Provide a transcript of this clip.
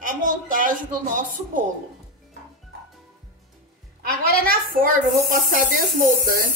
A montagem do nosso bolo. Agora na forma eu vou passar desmoldante.